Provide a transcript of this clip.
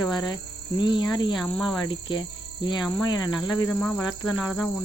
வர? நீ யார் என் அம்மாவை அடிக்க? என் அம்மா என்னை நல்ல விதமாக வளர்த்ததுனால தான்.